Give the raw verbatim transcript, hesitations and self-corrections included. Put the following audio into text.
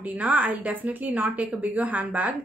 அப்படின்னா I definitely not take a bigger handbag.